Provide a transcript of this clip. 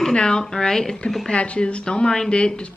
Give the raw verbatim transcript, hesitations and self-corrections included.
Out, all right? It's pimple patches, don't mind it. Just